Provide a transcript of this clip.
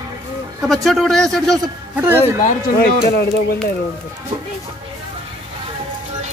तो बच्चे हटो बेटा, यहाँ से हट जाओ सब, हटो यहाँ से। चल हट जाओ, बंद है रोड पर।